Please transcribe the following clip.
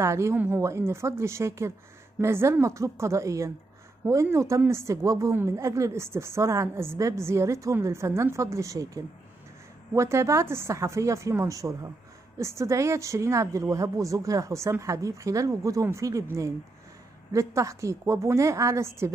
عليهم هو إن فضل شاكر ما زال مطلوب قضائيا، وإنه تم استجوابهم من أجل الاستفسار عن أسباب زيارتهم للفنان فضل شاكر. وتابعت الصحفية في منشورها: استدعيت شيرين عبد الوهاب وزوجها حسام حبيب خلال وجودهم في لبنان للتحقيق، وبناء على.